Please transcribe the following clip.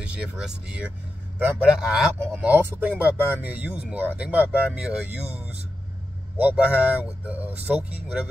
This year for the rest of the year. But I'm also thinking about buying me a used mower. I think about buying me a used walk behind with the Sulky, whatever.